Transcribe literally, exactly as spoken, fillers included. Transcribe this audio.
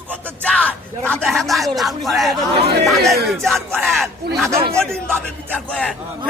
করতে চায় তাদের হেদায়েত দান করেন, তাদের বিচার করেন, তাদের কঠিন ভাবে বিচার করেন।